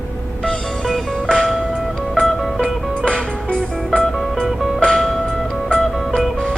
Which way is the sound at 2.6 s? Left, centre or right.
Centre.